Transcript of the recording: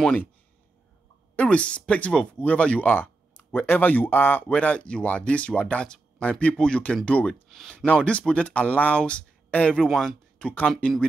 Money, irrespective of whoever you are, wherever you are, whether you are this, you are that, my people, you can do it. Now, this project allows everyone to come in.